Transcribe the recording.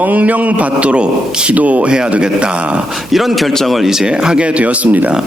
명령받도록 기도해야 되겠다. 이런 결정을 이제 하게 되었습니다.